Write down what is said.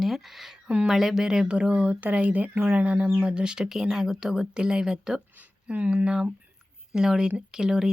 ಮಳೆ ಬೇರೆ ಬರೋ ಥರ ಇದೆ. ನೋಡೋಣ, ನಮ್ಮ ಅದೃಷ್ಟಕ್ಕೆ ಏನಾಗುತ್ತೋ ಗೊತ್ತಿಲ್ಲ ಇವತ್ತು. ನಾವು ನೋಡಿ ಕೆಲವರು.